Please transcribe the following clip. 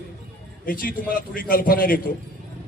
याची तुम्हाला थोडी कल्पना देतो.